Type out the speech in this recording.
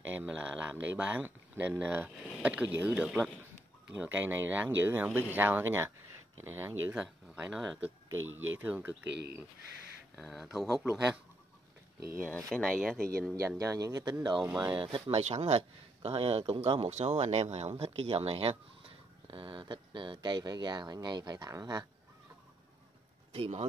Em là làm để bán nên ít có giữ được lắm. Nhưng mà cây này ráng giữ không biết làm sao hả cả nhà. Cây này ráng giữ thôi, phải nói là cực kỳ dễ thương, cực kỳ thu hút luôn ha. Thì cái này thì dành cho những cái tín đồ mà thích may xoắn thôi. Cũng có một số anh em thì không thích cái dòng này ha, thích cây phải ra phải ngay phải thẳng ha. Thì mỗi